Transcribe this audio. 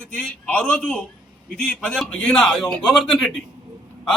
ఆ రోజు ఇది ఈయన గోవర్ధన్ రెడ్డి.